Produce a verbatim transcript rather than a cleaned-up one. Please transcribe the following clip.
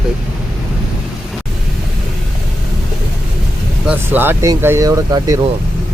ஸ்லாட்டையும் கையோட காட்டிடுவோம்.